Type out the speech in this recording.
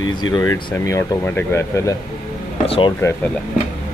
308 semi automatic rifle है, assault rifle है।